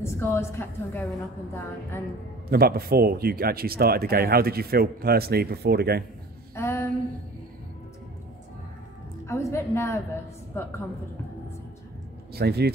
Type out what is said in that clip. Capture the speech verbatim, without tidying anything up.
The scores kept on going up and down, and About before you actually started the game, how did you feel personally before the game? Um, I was a bit nervous, but confident at the same time. Same for you.